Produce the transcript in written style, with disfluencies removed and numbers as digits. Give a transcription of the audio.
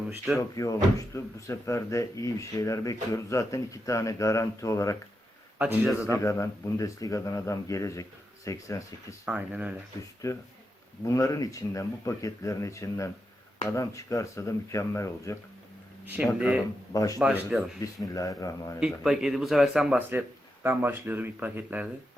Olmuştu. Çok iyi olmuştu. Bu sefer de iyi bir şeyler bekliyoruz. Zaten iki tane garanti olarak Açacağız adam. Bundesliga'dan adam gelecek. 88 Aynen öyle. üstü. Bunların içinden, bu paketlerin içinden adam çıkarsa da mükemmel olacak. Şimdi Bakalım, başlıyoruz. Başlayalım. Bismillahirrahmanirrahim. İlk paketi bu sefer sen başla. Ben başlıyorum ilk paketlerde.